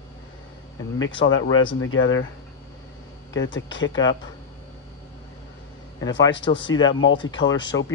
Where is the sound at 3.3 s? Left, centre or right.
Left.